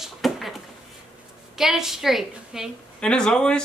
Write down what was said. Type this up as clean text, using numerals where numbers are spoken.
No. Get it straight, okay? And as always,